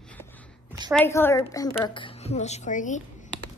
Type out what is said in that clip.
Tricolor Pembroke Welsh Corgi.